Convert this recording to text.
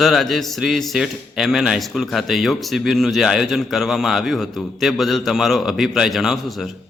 Sir, આજે શ્રી શેઠ MN high school ખાતે યોગ શિબિરનું જે આયોજન કરવામાં આવ્યું હતું તે બદલ તમારો અભિપ્રાય જણાવશો સર?